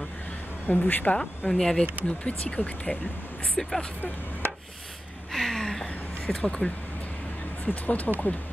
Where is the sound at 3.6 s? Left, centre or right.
Centre.